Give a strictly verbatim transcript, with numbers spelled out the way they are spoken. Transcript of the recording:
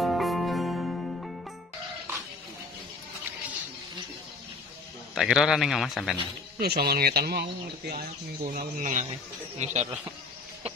Tak kira ora ning omah sampean. Ya sama ngetan mau ngerti ae ning kono aku meneng ae. Ngisor.